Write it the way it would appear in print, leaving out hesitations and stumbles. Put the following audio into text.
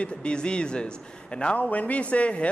Diseases. And now when we say